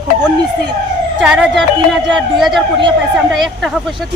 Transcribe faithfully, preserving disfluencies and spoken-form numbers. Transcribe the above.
খবর নিছি, চার হাজার, তিন হাজার, দুই হাজার করিয়া পাইছে। আমরা এক টাকা পয়সা।